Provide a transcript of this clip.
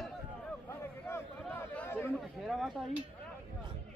Tiene una tijera, bata ahí.